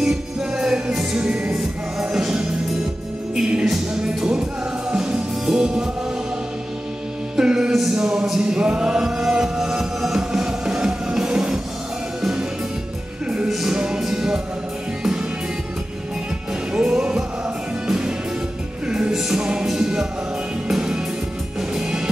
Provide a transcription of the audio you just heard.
Berce les naufrages, il n'est jamais trop tard. Au bas, le Zanzibar, le Zanzibar, au bas, le Zanzibar.